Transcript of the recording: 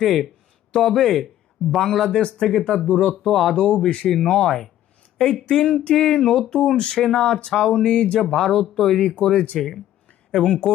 তবে বাংলাদেশ থেকে তার দূরত্ব আদৌ বেশি নয়। এই তিনটি নতুন সেনা ছাউনি যে ভারত তৈরি করেছে এবং